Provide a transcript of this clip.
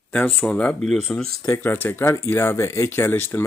Sonra biliyorsunuz tekrar tekrar ilave ek yerleştirme.